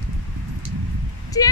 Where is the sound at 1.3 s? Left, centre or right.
Centre.